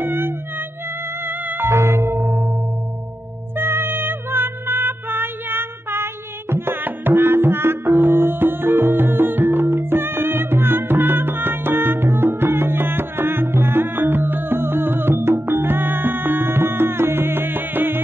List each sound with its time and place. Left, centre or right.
0.0 s music: right
3.5 s music: right